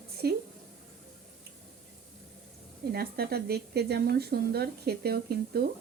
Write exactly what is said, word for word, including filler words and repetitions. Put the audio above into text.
এই নাস্তাটা দেখতে যেমন সুন্দর, খেতেও কিন্তু।